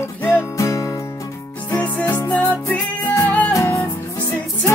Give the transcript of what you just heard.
Yet, 'cause this is not the end. See.